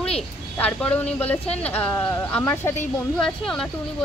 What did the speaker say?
তারপরে উনি বলেছেন, আমার সাথেই বন্ধু আছে, ওনাকে উনি।